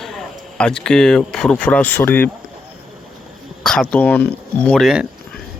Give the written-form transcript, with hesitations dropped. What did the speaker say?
আজকে ফুরফুরা শরীফ খাতুন মোড়ে।